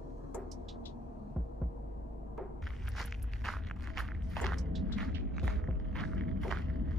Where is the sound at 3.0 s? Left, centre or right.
Centre.